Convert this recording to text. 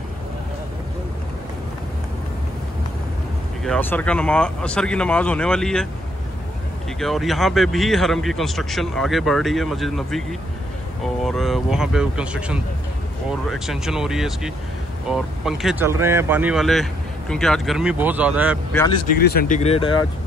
ठीक है, असर की नमाज़ होने वाली है। ठीक है, और यहाँ पे भी हरम की कंस्ट्रक्शन आगे बढ़ रही है मस्जिद नबवी की, और वहाँ पे कंस्ट्रक्शन और एक्सटेंशन हो रही है इसकी। और पंखे चल रहे हैं पानी वाले, क्योंकि आज गर्मी बहुत ज़्यादा है, 42 डिग्री सेंटीग्रेड है आज।